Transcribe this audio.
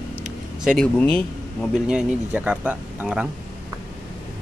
Saya dihubungi, mobilnya ini di Jakarta, Tangerang.